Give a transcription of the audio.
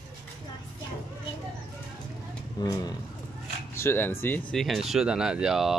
Shoot and see. See can shoot or not your.